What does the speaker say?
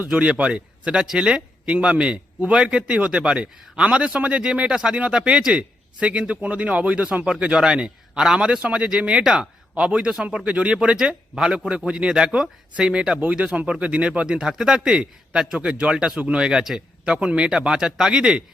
জড়িয়ে পড়ে, সেটা ছেলে কিংবা মেয়ে, উভয়ের ক্ষেত্রেই হতে পারে। আমাদের সমাজে যে মেয়েটা স্বাধীনতা পেয়েছে সে কিন্তু কোনোদিনই অবৈধ সম্পর্কে জড়ায়নি। আর আমাদের সমাজে যে মেয়েটা অবৈধ সম্পর্কে জড়িয়ে পড়েছে, ভালো করে খোঁজ নিয়ে দেখো, সেই মেয়েটা বৈধ সম্পর্কে দিনের পর দিন থাকতে থাকতে তার চোখের জলটা শুকনো হয়ে গেছে। তখন মেয়েটা বাঁচার তাগিদে।